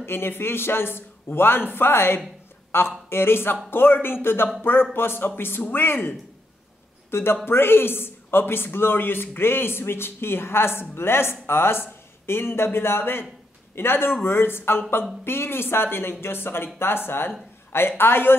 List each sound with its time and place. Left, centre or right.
0.0 s a man's voice: left